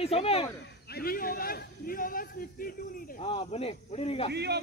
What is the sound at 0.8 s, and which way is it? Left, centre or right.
A man's voice, left.